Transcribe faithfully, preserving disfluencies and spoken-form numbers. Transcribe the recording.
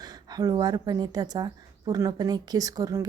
हळुवारपणे त्याचा पूर्णपणे किस करून.